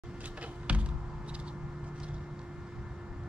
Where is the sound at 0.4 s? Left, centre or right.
Right.